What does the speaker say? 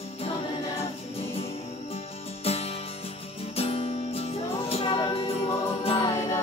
Coming after me. No shadow you won't light up.